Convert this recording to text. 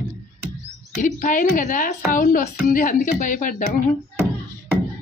ఇది పైన కదా సౌండ్ వస్తుంది, అందుకే భయపడ్డాము.